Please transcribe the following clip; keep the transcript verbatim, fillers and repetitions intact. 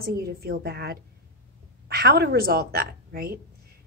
You to feel bad, how to resolve that, right?